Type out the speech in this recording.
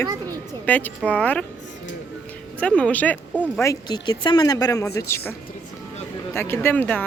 Смотрите. 5 пар. Це ми вже у Вайкікі. Це ми не беремо, дочка. Так, ідемо далі.